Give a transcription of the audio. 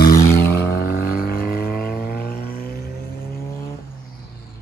(no speech)